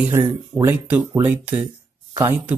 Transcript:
கைகள் உழைத்து உழைத்துக் காய்த்துப்.